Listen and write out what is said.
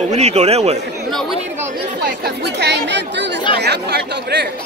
We need to go that way. No, we need to go this way because we came in through this way. I parked over there.